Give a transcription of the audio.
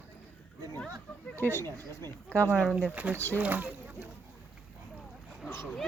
Де м'яч? Ти ж Де м'яч? Возьми. Камеру не включила. Ну що?